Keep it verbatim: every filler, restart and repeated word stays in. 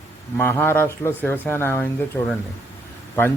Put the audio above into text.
మహారాష్ట్రలో శివసేన ఏమైందో చూడండి.